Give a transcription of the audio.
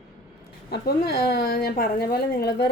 അപ്പം ഞാൻ പറഞ്ഞ പോലെ നിങ്ങൾ